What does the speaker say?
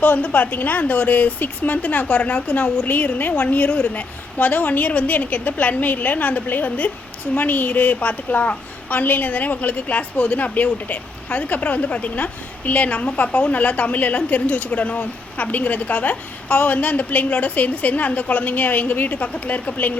இப்போ வந்து பார்த்திங்கன்னா அந்த ஒரு 6 மந்த் நான் கொரோனாவுக்கு நான் ஊர்லேயும் இருந்தேன், 1 இயரும் இருந்தேன். மொதல் 1 இயர் வந்து எனக்கு எந்த பிளானுமே இல்லை. நான் அந்த பிள்ளைய வந்து சும்மா நீ இரு பார்த்துக்கலாம், ஆன்லைனில் தானே உங்களுக்கு கிளாஸ் போகுதுன்னு அப்படியே விட்டுட்டேன். அதுக்கப்புறம் வந்து பார்த்திங்கன்னா இல்லை நம்ம பாப்பாவும் நல்லா தமிழெல்லாம் தெரிஞ்சு வச்சுக்கிடணும் அப்படிங்கிறதுக்காக அவள் வந்து அந்த பிள்ளைங்களோட சேர்ந்து சேர்ந்து அந்த குழந்தைங்க எங்கள் வீட்டு பக்கத்தில் இருக்க பிள்ளைங்களோட.